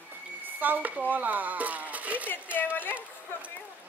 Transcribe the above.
烧多了。一点点，我练。